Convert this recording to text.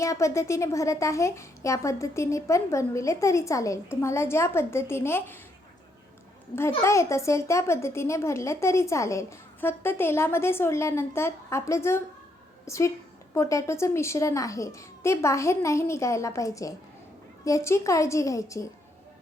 या पद्धतीने भरत आहे. या पद्धतीने पण बनविले तरी चालेल. तुम्हाला ज्या पद्धतीने भरता येत असेल त्या पद्धतीने भरले तरी चालेल. फक्त तेलामध्ये सोडल्यानंतर आपले जो स्वीट पोटॅटोचं मिश्रण आहे ते बाहेर नाही निघायला पाहिजे, याची काळजी घ्यायची.